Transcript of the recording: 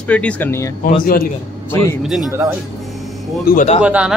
Patties करनी है। कौन सी वाली करना? मुझे नहीं पता भाई, तू बता।